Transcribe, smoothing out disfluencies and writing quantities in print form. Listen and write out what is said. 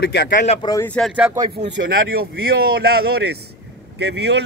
Porque acá en la provincia del Chaco hay funcionarios violadores que violan.